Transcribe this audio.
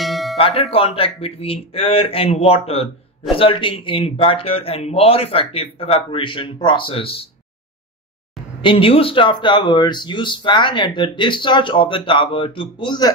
better contact between air and water, resulting in better and more effective evaporation process. Induced draft towers use fan at the discharge of the tower to pull the